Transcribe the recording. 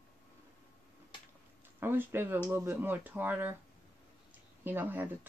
I wish they were a little bit more tartar. You know, had the